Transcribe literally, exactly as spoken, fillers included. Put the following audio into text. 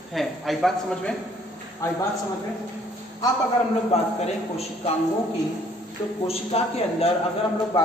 है। आई बात समझ में? आई बात समझ में? अब अगर हम लोग बात करें कोशिकांगों की, तो कोशिका के अंदर अगर हम लोग बात